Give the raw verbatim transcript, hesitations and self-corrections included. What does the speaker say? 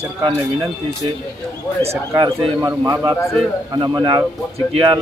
સરકારને વિનંતી છે કે સરકાર છે એ મારું મા બાપ છે અને મને આ જગ્યા.